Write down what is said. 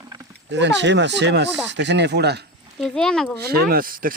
দেখছেন সেই মাছ, সেই মাছ দেখছেন নি ফুড়া, সেই মাছ। দেখছেন।